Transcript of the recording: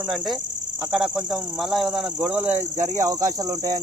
అంటే అక్కడ కొంచెం మళ్ళీ ఏదైనా గొడవలు జరిగే అవకాశాలు ఉంటాయని.